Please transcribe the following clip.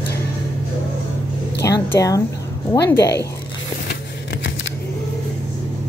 Countdown 1 day.